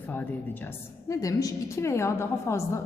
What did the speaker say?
İfade edeceğiz. Ne demiş? İki veya daha fazla